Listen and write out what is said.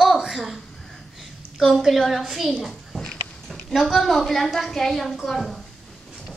Hoja con clorofila, no como plantas que hay en Córdoba.